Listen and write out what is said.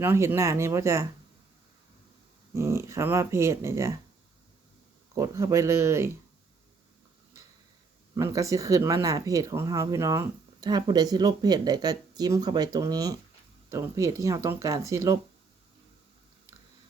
น้องเห็นหน้านี่ป่ะจ้ะ นี่คำว่าเพจเนี่ยจ้ะ กดเข้าไปเลย มันก็สิขึ้นมาหน้าเพจของเฮาพี่น้อง ถ้าผู้ใดสิลบเพจใดก็จิ้มเข้าไปตรงนี้ ตรงเพจที่เราต้องการสิลบ